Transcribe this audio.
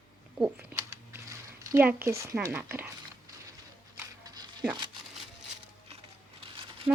Głównie. Jak jest na nagraniu. No.